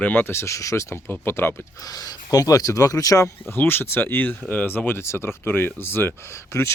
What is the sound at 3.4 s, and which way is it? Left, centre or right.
Speech, left.